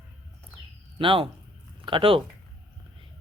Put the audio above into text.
নাও কাটো।